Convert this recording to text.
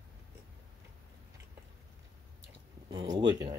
うん、覚えてない。